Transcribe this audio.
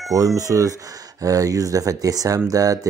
qoymusunuz. 100 dəfə desəm də.